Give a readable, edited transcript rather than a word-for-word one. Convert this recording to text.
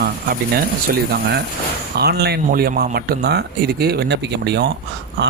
அப்படின்னு சொல்லியிருக்காங்க. ஆன்லைன் மூலியமாக மட்டும்தான் இதுக்கு விண்ணப்பிக்க முடியும்.